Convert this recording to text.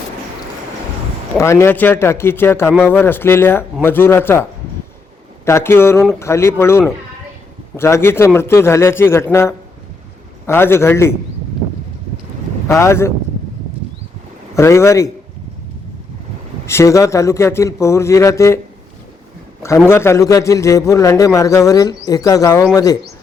पाण्याच्या टाकीच्या कामावर असलेल्या मजुराचा टाकीवरून खाली पडून जागीच मृत्यू झाल्याची घटना आज घडली. आज रविवारी शेगाव तालुक्यातील पहुरजिरा ते खामगाव तालुक्यातील जयपूर लांडे मार्गावरील एका गावामध्ये.